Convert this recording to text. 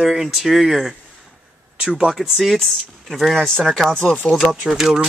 Interior, two bucket seats, and a very nice center console. It folds up to reveal room.